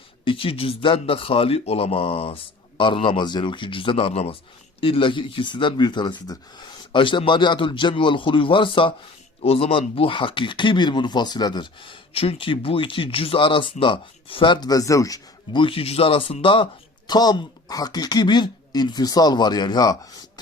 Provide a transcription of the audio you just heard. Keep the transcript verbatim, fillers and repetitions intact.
İki cüzden de hali olamaz. Arınamaz yani, o iki cüzden de arınamaz. İlla ki ikisinden bir tanesidir. İşte maniatul cemi vel hulu varsa o zaman bu hakiki bir munfasiledir. Çünkü bu iki cüz arasında fert ve zevç, bu iki cüz arasında tam hakiki bir infisal var yani ha.